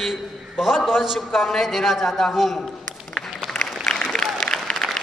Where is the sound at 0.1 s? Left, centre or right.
Centre.